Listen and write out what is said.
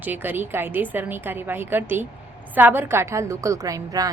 કરી કાયદેસરની કાર્યવાહી કરતી સાબરકાંઠા local crime branch.